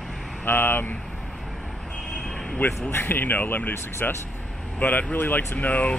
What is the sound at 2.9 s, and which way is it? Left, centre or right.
Speech, left.